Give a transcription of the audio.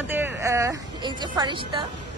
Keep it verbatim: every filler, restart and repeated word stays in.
আমাদের এই যে ফারিস্তা।